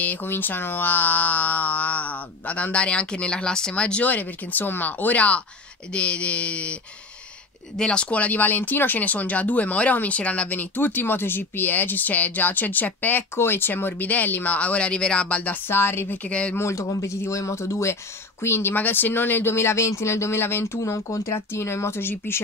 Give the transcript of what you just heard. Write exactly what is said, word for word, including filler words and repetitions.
Cominciano a, ad andare anche nella classe maggiore, perché insomma ora de, de, della scuola di Valentino ce ne sono già due, ma ora cominceranno a venire tutti in MotoGP, eh? C'è già c'è, c'è Pecco e c'è Morbidelli, ma ora arriverà Baldassarri perché è molto competitivo in Moto due, quindi magari se non nel duemilaventi, nel duemilaventuno un contrattino in MotoGP ce